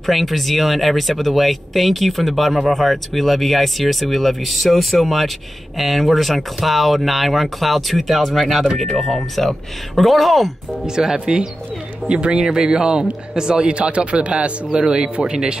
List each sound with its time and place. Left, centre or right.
0.0 s speech: centre
11.0 s a man's voice: centre